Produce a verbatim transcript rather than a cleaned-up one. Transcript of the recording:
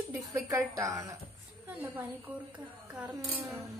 ഡിഫിക്കൽട്ടാണ്. കണ്ടോ പനിക്കൂർക്ക കറുത്ത്.